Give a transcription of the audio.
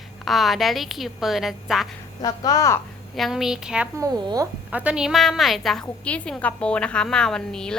Dairy Creamer นะจ๊ะ แล้วก็ยังมีแคบหมู เอาตัวนี้มาใหม่จ้ะคุกกี้สิงคโปร์นะคะ มาวันนี้